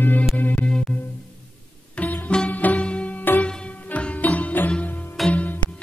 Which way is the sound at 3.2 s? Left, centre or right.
Left.